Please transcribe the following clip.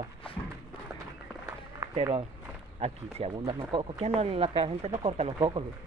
Pero aquí se abundan los cocos. Que no, la gente no corta los cocos, Luis.